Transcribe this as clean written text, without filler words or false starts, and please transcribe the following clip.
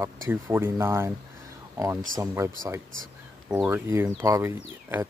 $249 on some websites, or even probably at